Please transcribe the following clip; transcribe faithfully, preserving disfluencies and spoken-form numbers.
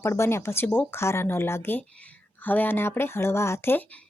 પાપડ બન્યા પછી બહુ ખારા ન લાગે. હવે આને આપણે હળવા હાથે.